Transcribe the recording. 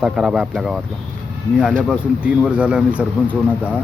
खराब आहे आपल्या गावातला. मी आल्यापासून 3 वर्ष झालं आम्ही सरपंच होऊन आता.